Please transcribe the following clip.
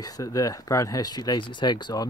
That the brown hairstreak lays its eggs on.